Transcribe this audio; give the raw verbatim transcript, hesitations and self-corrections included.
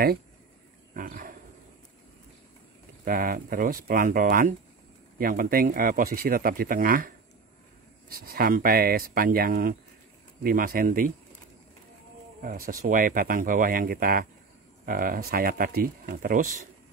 Nah, kita terus pelan-pelan. Yang penting eh, posisi tetap di tengah sampai sepanjang lima sentimeter eh, sesuai batang bawah yang kita eh, sayat tadi. Nah, terus.